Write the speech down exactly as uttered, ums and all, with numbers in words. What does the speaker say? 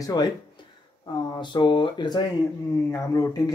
है। सो यो चाहिँ हाम्रो टेन।